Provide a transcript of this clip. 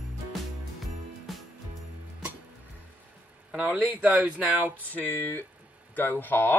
And I'll leave those now to go hard.